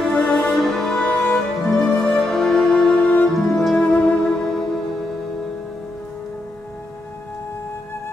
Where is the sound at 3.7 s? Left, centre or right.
Centre.